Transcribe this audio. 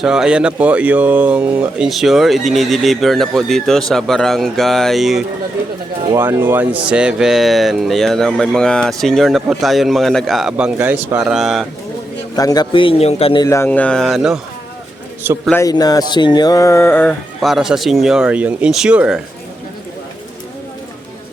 So ayan na po yung Ensure, idinideliver na po dito sa Barangay 117. Ayan na, may mga senior na po tayo mga nag-aabang guys para tanggapin yung kanilang supply na senior para sa senior, yung Ensure.